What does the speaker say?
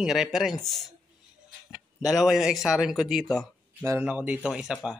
Reference. Dalawa yung XRM ko dito. Meron ako dito isa pa.